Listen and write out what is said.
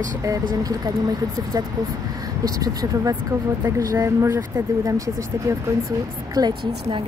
Będziemy kilka dni moich rodziców i dziadków jeszcze przed przeprowadzkowo, także może wtedy uda mi się coś takiego w końcu sklecić, nagrać.